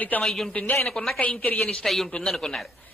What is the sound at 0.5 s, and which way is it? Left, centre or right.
Speech, left.